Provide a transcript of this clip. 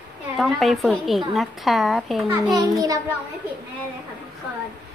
ต้องไปฝึกอีกนะคะ เพลง เพลง นี้ นี้รับรองไม่ผิดแน่เลยค่ะทุกคน